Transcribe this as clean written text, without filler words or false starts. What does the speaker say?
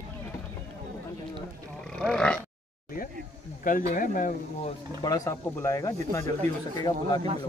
कल जो है मैं वो बड़ा साहब को बुलाएगा, जितना जल्दी हो सकेगा बुला के।